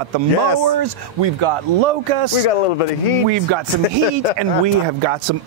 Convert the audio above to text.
The mowers, we've got locusts. We've got a little bit of heat. We've got some heat, and we have got some